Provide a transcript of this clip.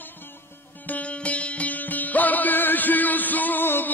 Kardeşi Yusuf.